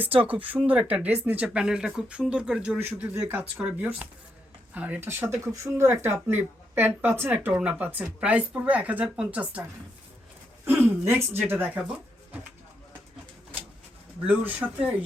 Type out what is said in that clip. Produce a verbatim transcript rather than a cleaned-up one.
ড্রেসটাও খুব সুন্দর একটা ড্রেস, নিচে প্যানেলটা খুব সুন্দর করে জরি সুতো দিয়ে কাজ করে ভিউয়ার্স। আর এটার সাথে খুব সুন্দর একটা আপনি প্যান্ট পাচ্ছেন, একটা ওড়না পাচ্ছেন। প্রাইস পড়বে এক হাজার পঞ্চাশ টাকা। নেক্সট যেটা দেখাবো, ব্লুর সাথে।